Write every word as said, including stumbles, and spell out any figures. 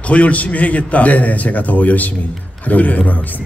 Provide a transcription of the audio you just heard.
더 열심히 해야겠다. 네네, 제가 더 열심히 하려고 그래. 노력하겠습니다.